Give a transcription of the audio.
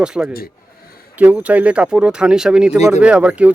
গজ লাগে। জি। কেউ চাইলে কাপড়ও থান হিসাবে নিতে পারবে, আবার কেউ।